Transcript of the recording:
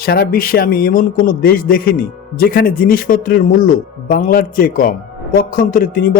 সারা বিশ্বে আমি এমন কোনো দেশ দেখিনি যেখানে জিনিসপত্রের মূল্য বাংলার চেয়ে কম। পক্ষান্তরে তিনি।